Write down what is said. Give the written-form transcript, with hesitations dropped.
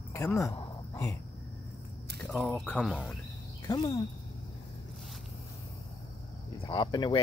Come on. Here. Oh, come on. Come on. He's hopping away.